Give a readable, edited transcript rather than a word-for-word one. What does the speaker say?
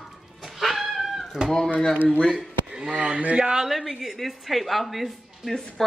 Come on, I got me wet. Y'all, let me get this tape off this spray.